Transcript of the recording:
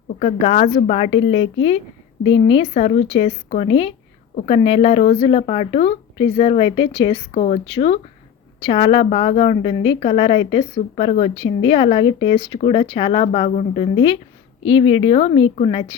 ఒక గాజు బాటిల్లోకి దీన్ని సర్వ్ చేసుకొని ఒక నెల రోజుల పాటు ప్రిజర్వ్ అయితే చేసుకోవచ్చు. చాలా బాగా ఉంటుంది. కలర్ అయితే సూపర్గా వచ్చింది. అలాగే టేస్ట్ కూడా చాలా బాగుంటుంది. ఈ వీడియో మీకు నచ్చి.